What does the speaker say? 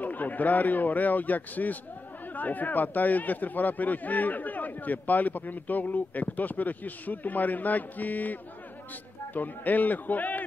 Κοντράρει ωραία ο Γιαξής. ΟΦΗ πατάει δεύτερη φορά περιοχή και πάλι Παπιομητόγλου εκτός περιοχής, σου του Μαρινάκη στον έλεγχο.